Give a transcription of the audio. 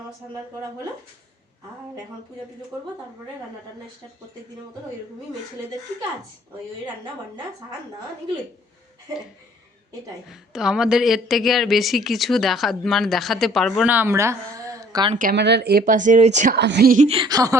আমার স্নান করা হলো, আর এখন পুজো টুজো করবো, তারপরে রান্না টান্না স্টার্ট। প্রত্যেক দিনের মতন ওইরকমই মেয়ে ছেলেদের কি কাজ, ওই ওই রান্না বান্না সাহান দান এগুলোই, এটাই। তো আমাদের এর থেকে আর বেশি কিছু দেখাতে পারবো না আমরা, কারণ ক্যামেরার এ পাশে রয়েছে আমি।